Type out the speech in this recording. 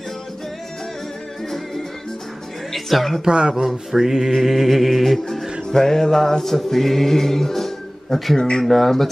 It's our problem-free philosophy. Hakuna.